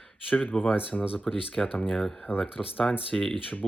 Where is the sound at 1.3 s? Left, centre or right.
Centre.